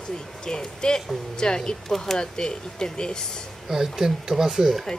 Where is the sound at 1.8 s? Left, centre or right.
Centre.